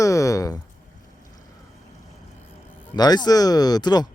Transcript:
Nice. 들어.